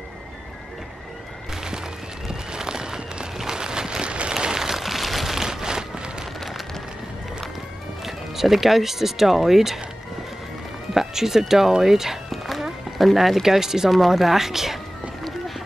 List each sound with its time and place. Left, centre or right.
2.2 s a sound: centre
4.4 s a sound: centre
8.0 s speech: centre
11.0 s speech: centre
12.3 s horse: centre
13.0 s speech: centre